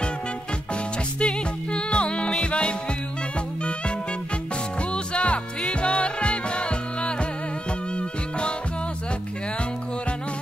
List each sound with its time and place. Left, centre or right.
1.2 s music: left
4.9 s music: left